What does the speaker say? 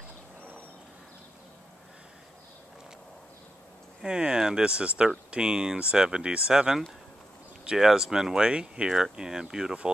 And this is 1377 Jasmine Way here in beautiful